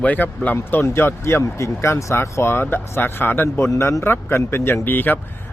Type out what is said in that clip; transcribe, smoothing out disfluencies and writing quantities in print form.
ไว้ครับลำต้นยอดเยี่ยมกิ่งก้านสาขาด้านบนนั้นรับกันเป็นอย่างดีครับ